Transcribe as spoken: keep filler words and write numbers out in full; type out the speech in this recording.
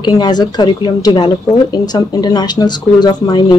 Working as a curriculum developer in some international schools of my nation.